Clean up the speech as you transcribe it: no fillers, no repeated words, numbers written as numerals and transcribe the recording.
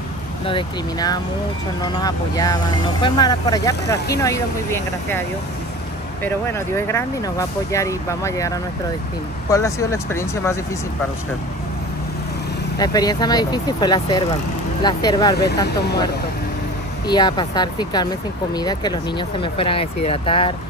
Nos discriminaban mucho, no nos apoyaban. No fue mala por allá, pero aquí nos ha ido muy bien, gracias a Dios. Pero bueno, Dios es grande y nos va a apoyar y vamos a llegar a nuestro destino. ¿Cuál ha sido la experiencia más difícil para usted? La experiencia más difícil fue la selva, al ver tantos muertos y a pasar sin carne, sin comida, que los niños se me fueran a deshidratar.